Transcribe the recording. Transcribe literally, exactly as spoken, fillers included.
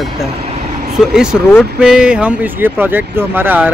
सकता है। सो, इस रोड पे हम इस ये प्रोजेक्ट जो हमारा आ रहा है।